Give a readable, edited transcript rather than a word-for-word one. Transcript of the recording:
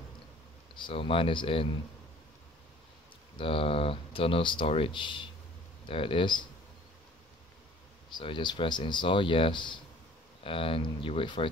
So mine is in the internal storage. There it is. So you just press install, yes, and you wait for it.